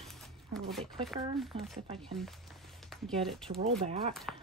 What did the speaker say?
A little bit quicker. Let's see if I can get it to roll back.